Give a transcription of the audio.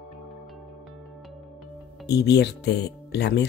Y vierte la mezcla.